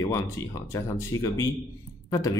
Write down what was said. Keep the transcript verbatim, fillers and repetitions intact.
别忘记哈，加上七个 b，那等于。